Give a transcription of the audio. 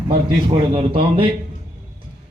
మరి తీసుకోవడం జరుగుతూ ఉంది.